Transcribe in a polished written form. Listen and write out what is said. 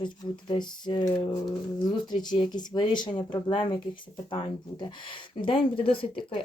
Щось буде десь зустрічі, якісь вирішення проблем, якихось питань буде. День буде досить такий.